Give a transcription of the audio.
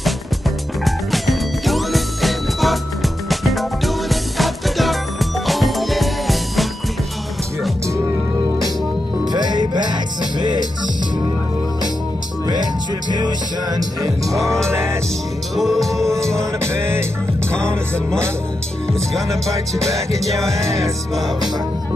Doing it in the park, doing it after dark. Oh yeah, Rock Creek Park. Yeah. Payback's a bitch. Retribution and all that shit. Ooh, gonna pay. Karma's a mother. It's gonna bite you back in your ass, motherfucker.